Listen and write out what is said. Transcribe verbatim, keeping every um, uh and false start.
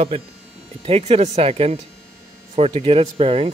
It, it takes it a second for it to get its bearings.